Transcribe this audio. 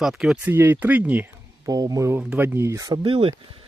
Садки оцієї 3 дні, бо ми 2 дні її садили.